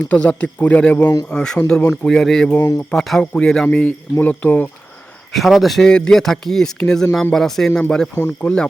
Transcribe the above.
আন্তর্জাতিক কুরিয়ার এবং সুন্দরবন কুরিয়ারে এবং পাঠাও কুরিয়ারে আমি মূলত সারা দেশে দিয়ে থাকি। স্ক্রিনে যে নাম্বার আছে এই নাম্বারে ফোন করলে।